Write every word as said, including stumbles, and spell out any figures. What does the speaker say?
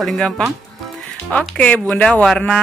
Paling gampang. Oke, Bunda warna.